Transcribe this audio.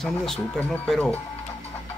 De súper, ¿no? Pero.